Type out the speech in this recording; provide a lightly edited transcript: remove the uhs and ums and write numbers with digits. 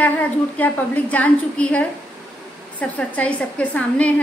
है, झूठ क्या, पब्लिक जान चुकी है, सब सच्चाई सबके सामने है।